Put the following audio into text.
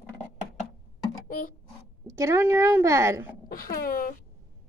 Get on your own bed.